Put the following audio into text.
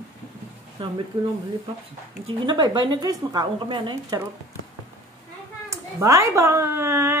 Samit ko lang bali, Paps. Sige na, bye-bye na guys. Makaon kami, ano eh. Charot. Bye-bye!